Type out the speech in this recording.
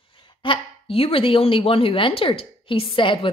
You were the only one who entered, he said with